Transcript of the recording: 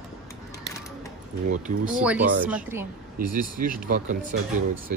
Вот, и высыпаешь. О, Лиз, смотри. И здесь, видишь, два конца делается.